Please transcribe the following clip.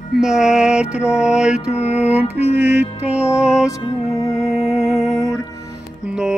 Mert rajtunk itt az Úr.